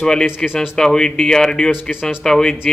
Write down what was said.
वाली इसकी संस्था हुई, DRDO इसकी संस्था हुई,